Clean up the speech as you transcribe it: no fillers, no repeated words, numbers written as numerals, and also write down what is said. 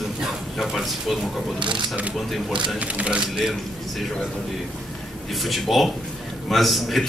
Já participou de uma Copa do Mundo, sabe quanto é importante para um brasileiro ser jogador de futebol, mas.